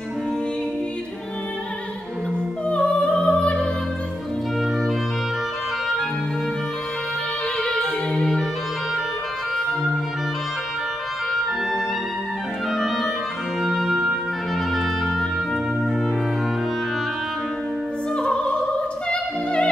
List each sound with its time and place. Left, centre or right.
2.7 s music: left
7.6 s music: centre
12.7 s clarinet: centre
13.6 s organ: centre
14.7 s music: centre
18.1 s opera: centre